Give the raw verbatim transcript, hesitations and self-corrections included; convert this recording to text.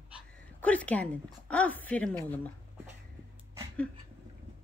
Kurut kendini. Aferin oğluma.